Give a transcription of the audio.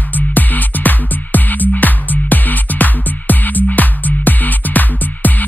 (no speech)